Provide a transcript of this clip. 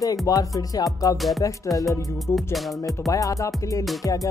एक बार फिर से आपका Webex trailer YouTube channel में। तो भाई आज आपके लिए लेके आ गया।